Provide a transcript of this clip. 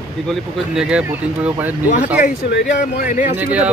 দীঘলী পুখুৰীত ধুনীয়াকৈ ব'টিং কৰিব পাৰে। গুৱাহাটী আহিছিলোঁ, এতিয়া মই এনেই আছিলোঁ।